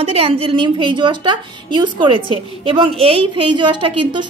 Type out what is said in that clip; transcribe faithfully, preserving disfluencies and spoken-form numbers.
আমাদের অ্যাঞ্জেল নিম face ওয়াশটা use করেছে এবং এই ফেস ওয়াশটা কিন্তু।